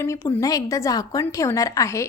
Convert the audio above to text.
मी पुन्हा एकदा झाकण ठेवणार आहे.